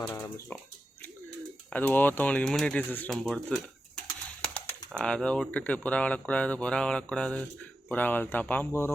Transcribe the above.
வர ஆரம்பிச்சிடும். அது ஒவ்வொருத்தவங்களுக்கு இம்யூனிட்டி சிஸ்டம் பொறுத்து. அதை விட்டுட்டு புறா வளர்க்கக்கூடாது, புறா வளர்க்கக்கூடாது, புறா வளர்த்தா பாம்பு வரும்.